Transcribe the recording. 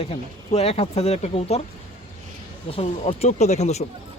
দেখেন পুরো এক হাত সাইজের একটা কবুতর দর্শক। ওর চোখটা দেখেন দর্শক।